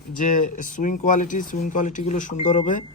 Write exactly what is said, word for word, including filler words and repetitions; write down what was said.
যে swing quality, swing কোয়ালিটিগুলো সুন্দর হবে।